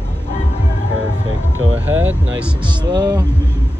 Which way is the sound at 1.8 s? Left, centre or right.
Centre.